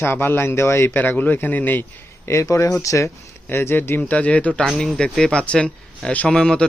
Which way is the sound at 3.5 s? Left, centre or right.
Left.